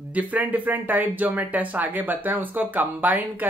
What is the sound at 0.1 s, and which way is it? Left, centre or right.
Speech, right.